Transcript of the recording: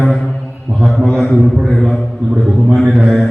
മഹാത്മാഗാന്ധി ഉൾപ്പെടെയുള്ള നമ്മുടെ ബഹുമാന്യരായ.